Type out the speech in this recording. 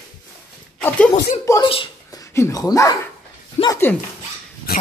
אתם עושים polish עם מכונה? מה אתם?